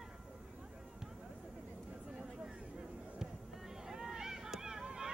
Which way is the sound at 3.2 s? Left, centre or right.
Centre.